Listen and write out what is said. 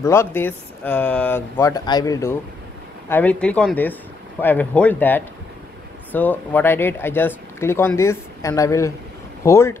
Block this, what I will do, I will click on this, I will hold that. So what I did, I just click on this and I will hold.